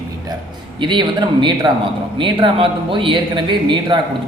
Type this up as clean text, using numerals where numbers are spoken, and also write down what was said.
இதையை வந்து நம்ம மீட்டராக மாற்றுறோம். மீட்டராக மாற்றும் போது ஏற்கனவே மீட்டராக கொடுத்து.